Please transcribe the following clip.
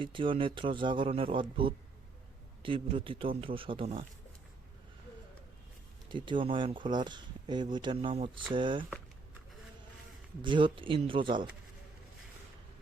তৃতীয় নেত্র জাগরণের অদ্ভুত তীব্রতিতন্ত্র সাধনা, তৃতীয় নয়ন খোলার। এই বইটার নাম হচ্ছে বৃহৎ ইন্দ্রজাল।